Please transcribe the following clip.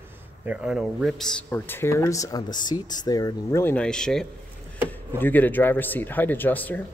There are no rips or tears on the seats. They are in really nice shape. You do get a driver's seat height adjuster.